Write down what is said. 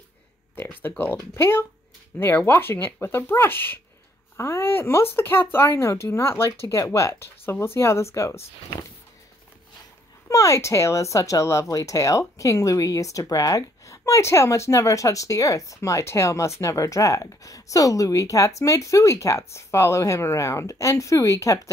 There's the golden pail, and they are washing it with a brush. Most of the cats I know do not like to get wet, so we'll see how this goes. My tail is such a lovely tail, King Louie used to brag. My tail must never touch the earth, my tail must never drag. So Louie cats made Fooey cats follow him around, and Fooey kept the